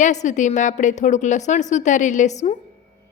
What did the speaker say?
ત્યાં સુધીમાં આપણે થોડુંક લસણ સુધારી લેશું.